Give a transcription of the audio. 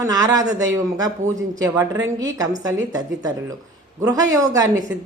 ఆరాధ దైవముగా పూజించే వడ్రంగి, కంసలి తదితరులు. గృహయోగాన్ని.